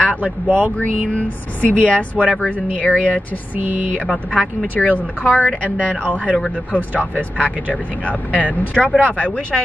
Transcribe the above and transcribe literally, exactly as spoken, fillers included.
At like Walgreens, C V S, whatever is in the area to see about the packing materials and the card, and then I'll head over to the post office, package everything up, and drop it off. I wish I